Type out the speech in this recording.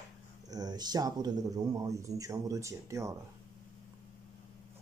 下部的那个绒毛已经全部都剪掉了。